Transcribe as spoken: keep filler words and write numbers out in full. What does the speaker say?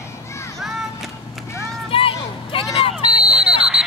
Stay! Take him out, Ty! Take him out!